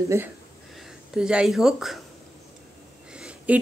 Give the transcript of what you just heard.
তো যাই হোক।